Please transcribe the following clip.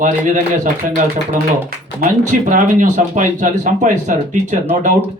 వారు ఈ విధంగా సత్సంగాలు చెప్పడంలో మంచి ప్రావీణ్యం సంపాదించాలి, సంపాదిస్తారు teacher, no doubt.